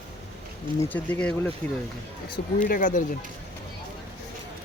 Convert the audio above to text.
নিচের দিকে এগুলো কী রয়েছে? 120 টাকা দর্জন।